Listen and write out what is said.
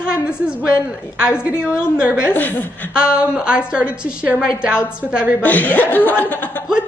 Time, this is when I was getting a little nervous. I started to share my doubts with everybody. Everyone put